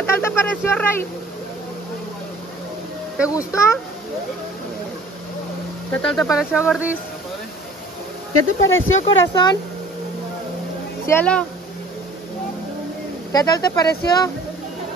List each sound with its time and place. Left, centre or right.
0.0 s a sound: centre
3.3 s speech: centre
6.0 s speech: centre
8.6 s speech: left
9.2 s speech: centre
11.1 s speech: centre
13.3 s speech: centre